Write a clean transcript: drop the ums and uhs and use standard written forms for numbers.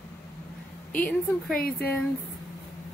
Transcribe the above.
Eating some craisins.